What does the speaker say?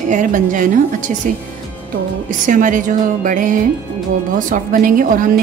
Air बन जाए ना अच्छे से, तो इससे हमारे जो बड़े हैं वो बहुत सॉफ्ट बनेंगे। और हमने